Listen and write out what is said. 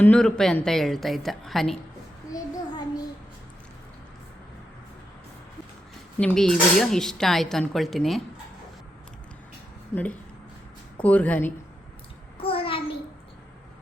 300 ರೂಪಾಯಿ ಅಂತ ಹೇಳ್ತಾ ಇದ್ದ ಹನಿ. ಇದು ಹನಿ. ನಿಮಗೆ ಈ ವಿಡಿಯೋ ಇಷ್ಟ ಆಯಿತು ಅಂದ್ಕೊಳ್ತೀನಿ. ನೋಡಿ, ಕೂರ್ಗ್ ಹನಿ. ಕೋರಾನಿ.